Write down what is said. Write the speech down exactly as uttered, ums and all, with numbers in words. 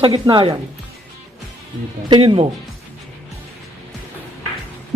Sa gitna yan. Dito. Tingin mo.